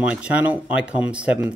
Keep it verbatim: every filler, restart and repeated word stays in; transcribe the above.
My channel, I COM seven.